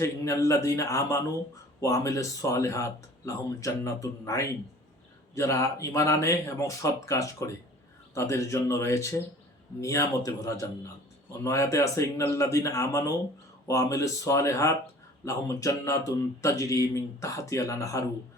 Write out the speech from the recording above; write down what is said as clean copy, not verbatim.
ইন্নাল্লাযীনা আমানু ওয়া আমিলুস সালিহাত লাহুম জান্নাতুন নাঈম। যারা ঈমান আনে এবং সৎ কাজ করে তাদের জন্য রয়েছে নিয়ামতে ভরা জান্নাত। অন্য আয়াতে আছে ইন্নাল্লাযীনা আমানু ওয়া আমিলুস সালিহাত লাহুম জান্নাতুন তাজরি মিন তাহতিহাল আনহারু।